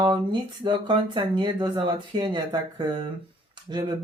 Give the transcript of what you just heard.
Nic do końca nie do załatwienia, tak żeby